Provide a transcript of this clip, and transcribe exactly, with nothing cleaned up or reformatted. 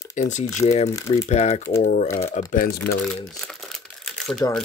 N C Jam repack or uh, a Ben's Millions for darn.